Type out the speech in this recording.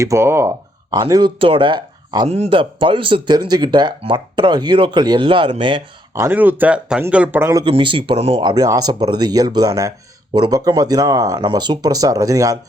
இப்போது அனிருத்தோட அந்த பல்ஸ் தெரிஞ்சுக்கிட்ட மற்ற ஹீரோக்கள் எல்லாருமே அனிருத்தை தங்கள் படங்களுக்கு மியூசிக் பண்ணணும் அப்படின்னு ஆசைப்படுறது இயல்பு தானே. ஒரு பக்கம் பார்த்தீங்கன்னா நம்ம சூப்பர் ஸ்டார் ரஜினிகாந்த்.